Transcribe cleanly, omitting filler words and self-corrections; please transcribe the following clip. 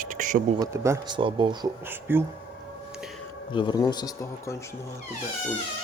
Тільки що був АТБ, слава Богу, що успів. Вже вернувся з того конченого АТБ. Ой.